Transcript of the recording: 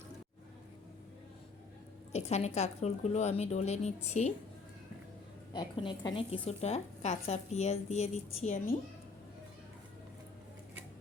এখানে কাঁকরোলগুলো আমি ডলে নিচ্ছি। এখন এখানে কিছুটা কাঁচা পেঁয়াজ দিয়ে দিচ্ছি আমি।